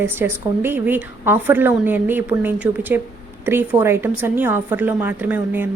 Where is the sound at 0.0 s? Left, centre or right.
Centre.